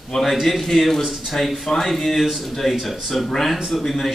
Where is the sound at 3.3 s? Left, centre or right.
Centre.